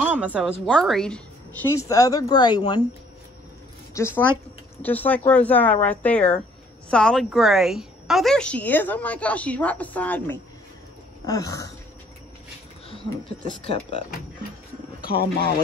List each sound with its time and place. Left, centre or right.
0.0 s a sound: centre
0.7 s speech: centre
3.9 s a woman's voice: centre
13.7 s speech: left
15.0 s wild animals: left